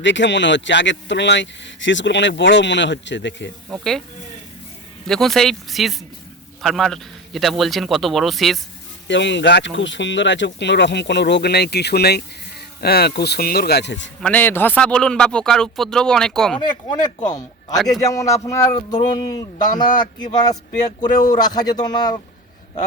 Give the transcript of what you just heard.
দেখে মনে হচ্ছে আগের তুলনায় শীষগুলো অনেক বড় মনে হচ্ছে দেখে। ওকে, দেখুন সেই শীষ ফার্মার যেটা বলছেন কত বড় শীষ। এবং গাছ খুব সুন্দর আছে, কোনো রকম কোনো রোগ নেই, কিছু নেই। হ্যাঁ, খুব সুন্দর গাছ আছে। মানে ধসা বলুন বা পোকার উপদ্রব অনেক কম। অনেক অনেক কম। আগে যেমন আপনার ধরুন দানা কিংবা স্প্রে করেও রাখা যেত না।